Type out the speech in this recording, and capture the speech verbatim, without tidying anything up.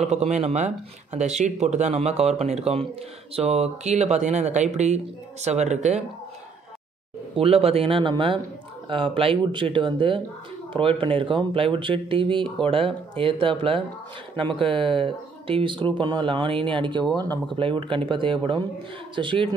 பக்கமே நம்ம அந்த ஷீட் போட்டு தான் நம்ம கவர் பண்ணியிருக்கோம். ஸோ கீழே பார்த்தீங்கன்னா இந்த கைப்பிடி செவர் இருக்குது. உள்ளே பார்த்தீங்கன்னா நம்ம ப்ளைவுட் ஷீட்டு வந்து ப்ரொவைட் பண்ணியிருக்கோம். ப்ளைவுட் ஷீட் டிவியோட ஏத்தாப்பில் நமக்கு டிவி ஸ்க்ரூ பண்ணோம் இல்லை ஆணி ஈணி அடிக்கவோ நமக்கு ப்ளைவுட் கண்டிப்பாக தேவைப்படும். So sheet.